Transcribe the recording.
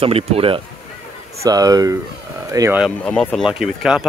Somebody pulled out. So anyway, I'm often lucky with car parks.